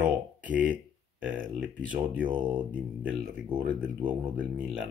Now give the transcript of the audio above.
Che l'episodio del rigore del 2-1 del Milan.